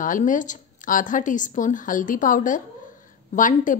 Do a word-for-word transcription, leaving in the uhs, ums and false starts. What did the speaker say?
लाल मिर्च, आधा टीस्पून हल्दी powder, one table.